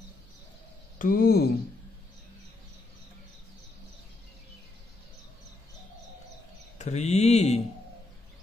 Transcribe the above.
2, 3.